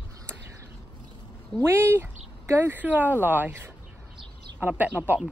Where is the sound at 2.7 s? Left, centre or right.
Right.